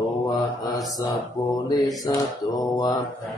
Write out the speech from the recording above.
vā asappurisato vā